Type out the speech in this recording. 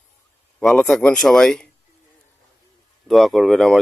ভালো থাকবেন সবাই, দোয়া করবেন আমার।